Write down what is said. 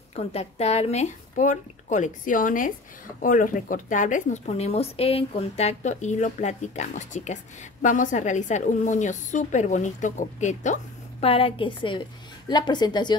Contactarme por colecciones o los recortables. Nos ponemos en contacto y lo platicamos, chicas. Vamos a realizar un moño súper bonito, coqueto, para que la presentación.